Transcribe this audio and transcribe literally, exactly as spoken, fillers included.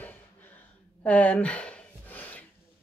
Um,